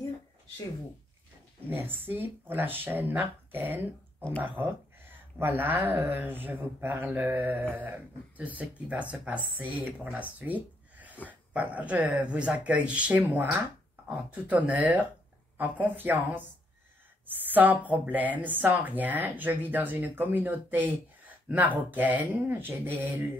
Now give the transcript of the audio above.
Chez vous. Merci pour la chaîne marocaine au Maroc. Voilà, je vous parle de ce qui va se passer pour la suite. Voilà, je vous accueille chez moi, en tout honneur, en confiance, sans problème, sans rien. Je vis dans une communauté marocaine. J'ai des